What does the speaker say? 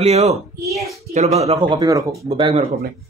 लिए हो? चलो रखो, कॉपी में रखो, बैग में रखो अपने।